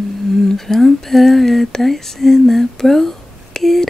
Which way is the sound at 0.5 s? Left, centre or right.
Centre.